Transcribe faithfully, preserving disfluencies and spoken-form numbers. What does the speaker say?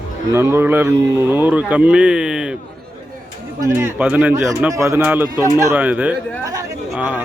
நண்பர்களே, நூறு கம்மி ம், பதினஞ்சு அப்படின்னா பதினாலு தொண்ணூறாம் இது. ஆ.